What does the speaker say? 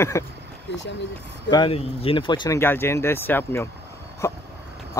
Yaşam belirtisi Ben yeni Foça'nın geleceğini de şey yapmıyorum.